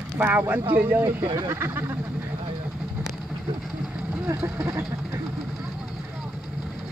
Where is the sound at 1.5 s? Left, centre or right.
Right.